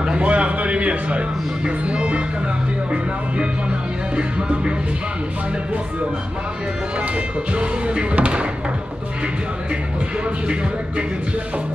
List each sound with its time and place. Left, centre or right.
0.2 s a sound: right
1.9 s music: right
4.2 s music: right
7.5 s music: right